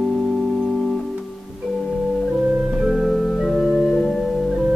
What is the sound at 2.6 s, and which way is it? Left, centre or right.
Music, centre.